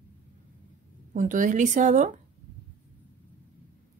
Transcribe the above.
Punto deslizado.